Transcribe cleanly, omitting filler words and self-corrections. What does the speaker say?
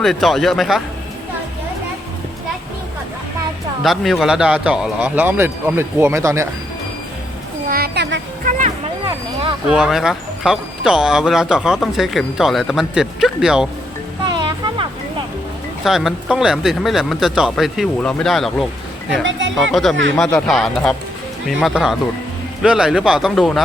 เล็ตเจาะเยอะไหมคะ เจาะเยอะและมีกับระดาเจาะ ดัตมิวกับระดาเจาะเหรอ แล้วออมเล็ตกลัวไหมตอนเนี้ย กลัวแต่มันข้างหลังมันแหลมไหมอะ กลัวไหมคะเขาเจาะเวลาเจาะเขาต้องใช้เข็มเจาะแหละแต่มันเจ็บจึ๊กเดียว แต่ข้างหลังมันแหลมไหม ใช่ มันต้องแหลมสิถ้าไม่แหลมมันจะเจาะไปที่หูเราไม่ได้หรอกลูก เนี่ยเขาก็จะมีมาตรฐานนะครับ มีมาตรฐานสุด เลือดไหลหรือเปล่าต้องดูนะ